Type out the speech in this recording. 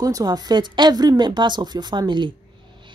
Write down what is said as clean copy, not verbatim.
Going to affect every members of your family.